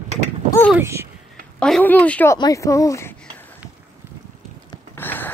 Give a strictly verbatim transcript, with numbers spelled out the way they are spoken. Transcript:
Oh, I almost dropped my phone.